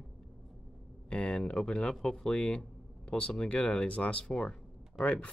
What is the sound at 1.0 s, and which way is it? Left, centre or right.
A woman's voice, centre.